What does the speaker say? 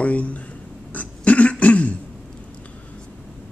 Coin.